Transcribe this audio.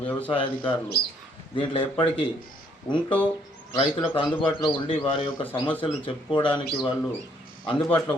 వ్యవసాయ అధికారులు దీంట్లో ఎప్పటికీ ఉంటూ రైతులకు అందుబాటులో ఉండి వారి యొక్క సమస్యలు చెప్పుకోవడానికి వాళ్ళు అందుబాటులో.